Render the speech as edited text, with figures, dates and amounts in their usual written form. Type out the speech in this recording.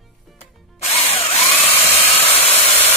(no speech)